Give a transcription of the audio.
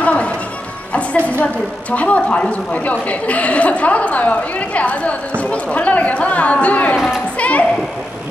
잠깐만요. 아, 진짜 죄송한데 저 한 번만 더 알려줘봐요. 오케이, 오케이. 잘하잖아요. 이렇게 아주 아주 신나고 발랄하게 하나, 둘, 셋.